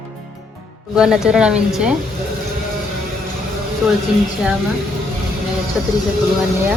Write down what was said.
ભગવાનના ચરણાવિંદ છે, 16 ચિહ્ન છે આમાં અને છત્રી છે ભગવાનની આ.